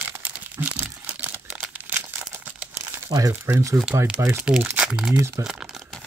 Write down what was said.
I have friends who have played baseball for years, but